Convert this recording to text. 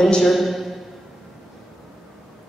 Adventure.